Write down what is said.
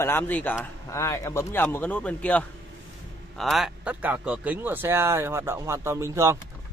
Phải làm gì cả. Em bấm nhầm một cái nút bên kia. Đấy, tất cả cửa kính của xe thì hoạt động hoàn toàn bình thường.